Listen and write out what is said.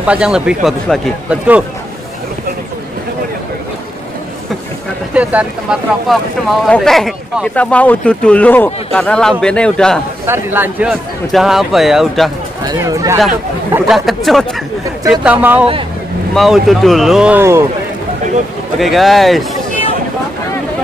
Tempat yang lebih bagus lagi. Let's go. Katanya cari tempat rokok, mau. Oke, kita mau udut dulu karena lambene udah. Ntar dilanjut. Udah apa ya? Udah kecut. Kita mau udut dulu. Oke guys.